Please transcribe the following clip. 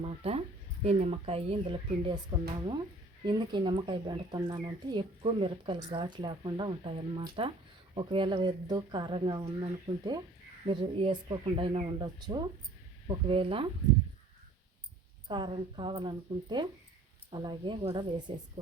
అన్నమాట. ఈ నిమ్మకాయ ఇందులో పిండి వేసుకుందాము. ఎందుకు ఈ నిమ్మకాయ పిండుతున్నానంటే ఎక్కువ మిరపకాయలు ఘాటు లేకుండా ఉంటాయన్నమాట. ఒకవేళ వద్దు కారంగా ఉందనుకుంటే మీరు వేసుకోకుండా అయినా ఉండొచ్చు. ఒకవేళ కారం కావాలనుకుంటే అలాగే కూడా వేసేసుకో.